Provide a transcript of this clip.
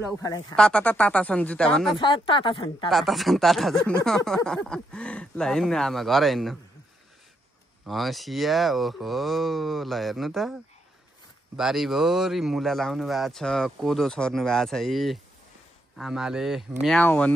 ताता त ताता छन् जुत्ता भन्नु। ताता छन्, ताता छन्, ताता छन्। ल हिँड्नु आमा, घर हिँड्नु। हँसिया, ओहो ल हेर्नु त, बारीभरि मुला लाउनु भएको छ, कोदो छर्नु भएको छ है आमाले। म्याउ भन्नु।